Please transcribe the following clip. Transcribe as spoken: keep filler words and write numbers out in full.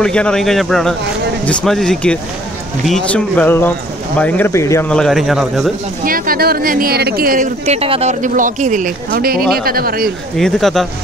കുളിക്കാൻ ഇറങ്ങി കഴിഞ്ഞപ്പോഴാണ് ജിസ്മ ജിജിക്ക് ബീച്ചും വെള്ളവും ഭയങ്കര പേടിയാണെന്നുള്ള കാര്യം ഞാൻ അറിഞ്ഞത്. ഞാൻ കഥ പറഞ്ഞ നീ ഇടയ്ക്ക് കയറി വൃത്തിയായിട്ട കഥ പറഞ്ഞ് ബ്ലോക്ക് ചെയ്തില്ലേ, അതുകൊണ്ട് ഞാൻ ഇനി ആ കഥ പറയൂല. ഏത് കഥ?